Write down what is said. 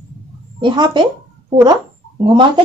यहाँ पे पूरा घुमा के।